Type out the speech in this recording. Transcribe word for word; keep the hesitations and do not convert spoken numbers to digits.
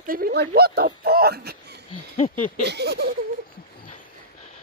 They'd be like, what the fuck?